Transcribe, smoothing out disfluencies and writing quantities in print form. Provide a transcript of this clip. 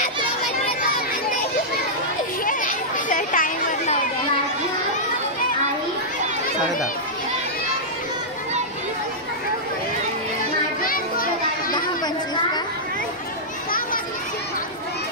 Sir, टाइमवर लावू द्या. 10:30. 10:25 का?